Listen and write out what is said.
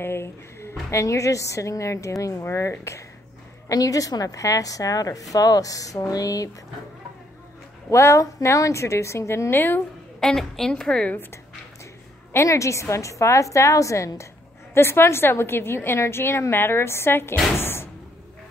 And you're just sitting there doing work and you just want to pass out or fall asleep. Well, now introducing the new and improved Energy Sponge 5000. The sponge that will give you energy in a matter of seconds.